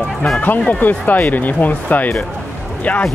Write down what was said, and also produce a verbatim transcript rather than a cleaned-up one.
なんか韓国スタイル、日本スタイル。いやー。